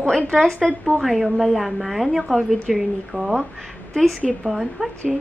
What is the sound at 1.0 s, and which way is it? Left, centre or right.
A woman's voice, centre.